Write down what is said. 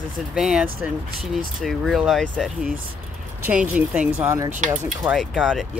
It's advanced and she needs to realize that he's changing things on her and she hasn't quite got it yet.